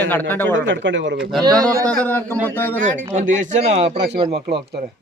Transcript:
ನಡ್ಕೊಂಡೇ ಬರ್ಬೇಕು. ನಡ್ಕೊಂಡು ಹೋಗ್ತಾ ಇದಾರೆ, ನಡ್ಕೊಂಡ್ ಬರ್ತಾ ಇದಾರೆ. ಒಂದು ಎಷ್ಟು ಜನ ಅಪ್ರಾಕ್ಸಿಮೇಟ್ ಮಕ್ಕಳು ಹೋಗ್ತಾರೆ?